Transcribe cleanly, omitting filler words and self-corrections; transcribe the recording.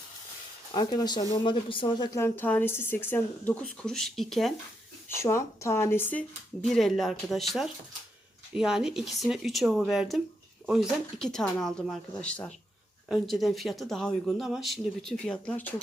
Arkadaşlar, normalde bu salatalıkların tanesi 89 kuruş iken şu an tanesi 1.50 arkadaşlar. Yani ikisine 3 euro verdim. O yüzden iki tane aldım arkadaşlar. Önceden fiyatı daha uygundu ama şimdi bütün fiyatlar çok.